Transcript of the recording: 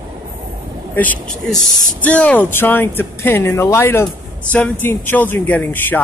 Is still trying to pin, in the light of 17 children getting shot.